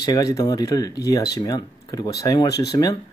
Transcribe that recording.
세 가지 덩어리를 이해하시면 그리고 사용할 수 있으면.